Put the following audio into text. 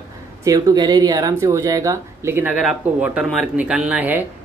Save to gallery आराम से हो जाएगा, लेकिन अगर आपको वाटरमार्क निकालना है।